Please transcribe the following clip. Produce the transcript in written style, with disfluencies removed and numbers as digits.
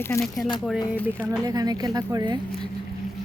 এখানে খেলা করে, বিকাল হলে এখানে খেলা করে।